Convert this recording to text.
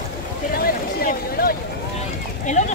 El hoyo.